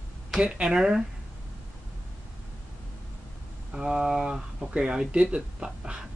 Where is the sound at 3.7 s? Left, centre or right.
Centre.